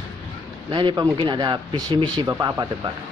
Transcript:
Nah ini Pak, mungkin ada visi misi Bapak apa tuh Pak?